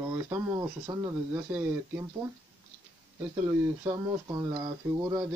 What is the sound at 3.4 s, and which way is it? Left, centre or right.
Speech, centre.